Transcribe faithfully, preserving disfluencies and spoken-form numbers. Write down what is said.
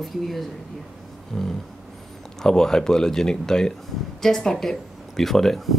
A few years already. Mm. How about hypoallergenic diet? Just started. Before that?